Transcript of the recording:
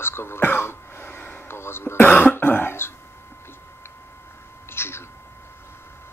Kraska vururam, boğazımdan gedir. 2 gün.